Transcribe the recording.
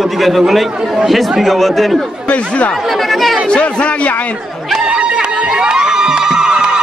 Digarognay xisbiga Wadani. Sida Sool, Sanaag iyo Cayn.